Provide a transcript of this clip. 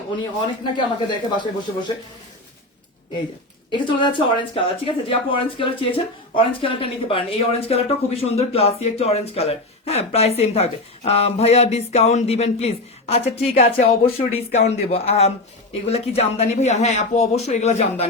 উনি অনেক নাকি আমাকে দেখে বাসায় বসে বসে। এই যে এটা চলে যাচ্ছে অরেঞ্জ কালার, ঠিক আছে? যে আপু অরেঞ্জ কালার চেয়েছেন, অরেঞ্জ কালারটা নিতে পারেন। এই অরেঞ্জ কালারটা খুবই সুন্দর, ক্লাসি একটা অরেঞ্জ কালার। হ্যাঁ, প্রাইস সেম থাকবে। ভাইয়া ডিসকাউন্ট দিবেন প্লিজ। আচ্ছা ঠিক আছে, অবশ্যই ডিসকাউন্ট দেবো। এগুলা কি জামদানি ভাইয়া? হ্যাঁ আপু, অবশ্যই এগুলা জামদানি।